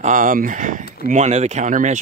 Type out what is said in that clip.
One of the countermeasures.